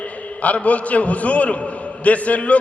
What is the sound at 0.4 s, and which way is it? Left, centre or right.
A man's voice, left.